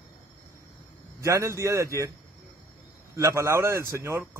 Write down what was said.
Ya en el día de ayer, la palabra del Señor,